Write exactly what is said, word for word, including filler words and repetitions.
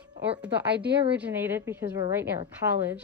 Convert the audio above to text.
Or the idea originated because we're right near a college.